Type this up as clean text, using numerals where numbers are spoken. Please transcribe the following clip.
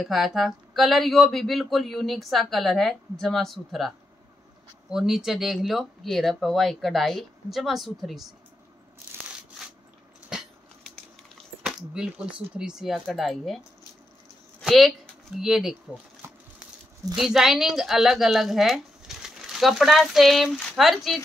दिखाया था। कलर यो भी बिल्कुल यूनिक सा कलर है, जमा सुथरा। और नीचे देख लो, घेरा पे वाई कढ़ाई जमा सुथरी सी, बिल्कुल सुथरी सी या कढ़ाई है। एक ये देखो, डिजाइनिंग अलग अलग है, कपड़ा सेम, हर चीज।